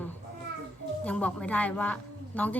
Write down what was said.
ยังบอกไม่ได้ว่าน้องจะ